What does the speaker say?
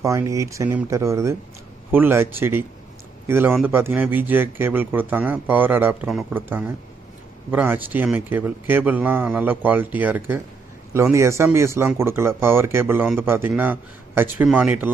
0.8 centimetre வருது. Full HD. இதில் வந்து பார்த்திங்கன்னா VGA cable கொடுத்தாங்க, பவர் அடாப்டர் ஒன்று கொடுத்தாங்க. அப்புறம் HDMI cable. கேபிள்லாம் நல்ல குவாலிட்டியாக இருக்குது. இதில் வந்து SMPSலாம் கொடுக்கல. பவர் கேபிளில் வந்து பார்த்திங்கன்னா HP மானிட்டர்லாம்.